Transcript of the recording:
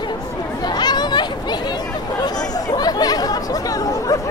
Ow, my feet!